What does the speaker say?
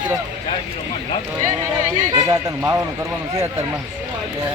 મિત્રો, તો જગા માવાનું કરવાનું છે અત્યારમાં. એટલે.